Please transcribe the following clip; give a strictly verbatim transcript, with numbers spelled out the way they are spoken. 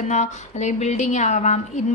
അല്ലെങ്കിൽ ബിൽഡിംഗ് ആവാം.